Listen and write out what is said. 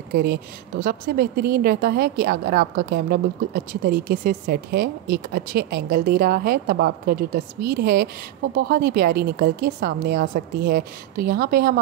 करें। तो सबसे बेहतरीन रहता है कि अगर आपका कैमरा बिल्कुल अच्छे तरीके से सेट है, एक अच्छे एंगल दे रहा है, तब आपका जो तस्वीर है वो बहुत ही प्यारी निकल के सामने आ सकती है। तो यहाँ पे हम।